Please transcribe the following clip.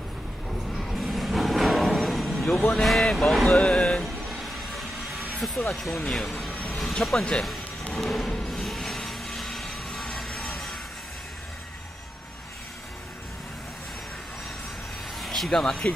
요번에 먹을 숙소가 좋은 이유. 첫 번째, 기가 막히지.